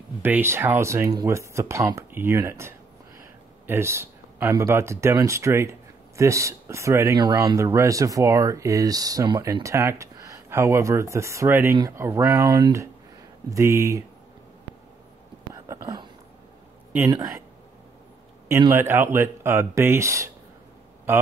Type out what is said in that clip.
Base housing with the pump unit. As I'm about to demonstrate, this threading around the reservoir is somewhat intact. However, the threading around the inlet outlet base